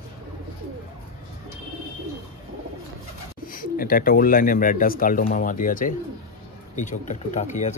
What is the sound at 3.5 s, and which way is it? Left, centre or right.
Speech, left.